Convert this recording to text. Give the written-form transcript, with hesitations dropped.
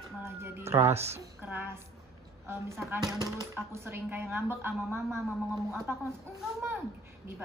Malah jadi keras. Keras. Misalkan yang dulu aku sering kayak ngambek sama mama, mama ngomong apa aku langsung enggak mah.